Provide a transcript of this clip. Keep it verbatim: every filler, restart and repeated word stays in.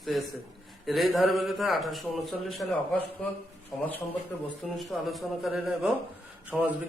চেয়েছে। এর এই ধারাবাহিকতায় আঠারোশো উনচল্লিশ সালে অক্সফোর্ড সমাজ সম্পর্কে বস্তুনিষ্ঠ আলোচনাকারীরা এবং সমাজ।